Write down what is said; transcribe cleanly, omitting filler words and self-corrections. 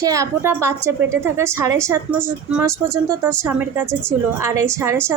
সে আপুটা বাচ্চা পেটে থাকা 7.5 মাস পর্যন্ত তার স্বামীর কাছে ছিল। আর এই 7.5